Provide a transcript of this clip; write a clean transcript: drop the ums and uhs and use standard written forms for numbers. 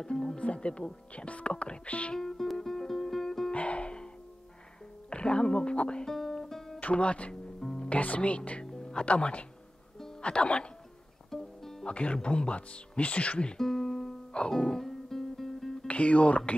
მომზადებულ ჩემს კოკრებში. მე რა მოვყვე? ჩუმად გესმით? ატამანი. ატამანი. აგერ ბუმბაც, მისი შვილი. აუ, გიორგი.